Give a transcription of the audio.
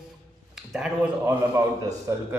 That was all about the Sulker.